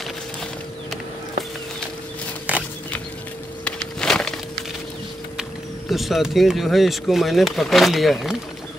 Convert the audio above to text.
तो साथियों जो है इसको मैंने पकड़ लिया है।